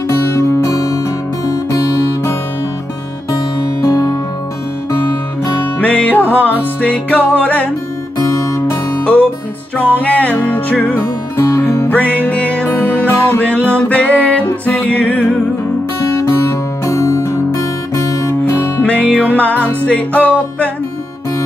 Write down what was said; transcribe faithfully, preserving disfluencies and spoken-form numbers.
May your heart stay golden, open, strong and true, bringing all the love into you. May your mind stay open.